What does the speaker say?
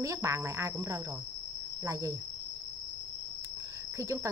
Niết bàn này ai cũng rơi rồi. Là gì? Khi chúng ta